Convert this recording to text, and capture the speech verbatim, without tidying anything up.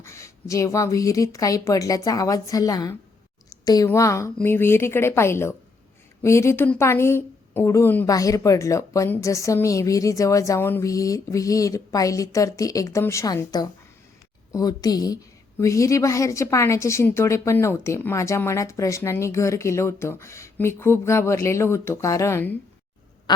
जेव्हा विहिरीत काही पडल्याचा आवाज झाला, तेव्हा मी विहिरीकडे पाहिलं. विहिरीतून पाणी उडून बाहेर पडलं. पण जसं मी विहिरीजवळ जाऊन विहीर विहीर पाहिली तर ती एकदम शांत होती. विहिरीबाहेरचे पाण्याचे शिंतोडे पण नव्हते. माझ्या मनात प्रश्नांनी घर केलं होतं. मी खूप घाबरलेलो होतो, कारण.